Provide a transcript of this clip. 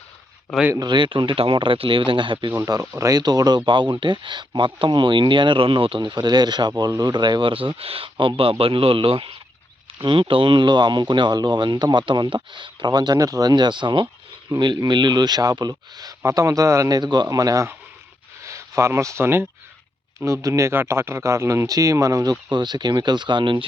రేట్లు ఉంటే టమాటా రైతులు ఏ విధంగా హ్యాపీగా ఉంటారు. రైతు ఒకడు బాగుంటే మొత్తం ఇండియానే రన్ అవుతుంది. ఫర్టిలైజర్ షాప్ వాళ్ళు, డ్రైవర్స్, బండ్లోళ్ళు, టౌన్లో అమ్ముకునే వాళ్ళు, అవంతా మొత్తం అంతా ప్రపంచాన్ని రన్ చేస్తాము. మిల్లులు, షాపులు మొత్తం అంతా రన్ అయ్యేది మన ఫార్మర్స్తోనే. నువ్వు దున్నే కాడ ట్రాక్టర్ కాడ నుంచి మనం పోసే కెమికల్స్ కాడ నుంచి.